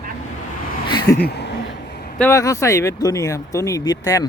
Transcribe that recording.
แต่ว่าเขาใส่เป็นตัวนี้ครับ ตัวนี้บิดแทน